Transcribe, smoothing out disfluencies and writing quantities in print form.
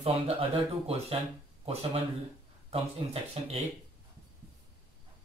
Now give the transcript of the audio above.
From the other two questions, question 1 comes in section A.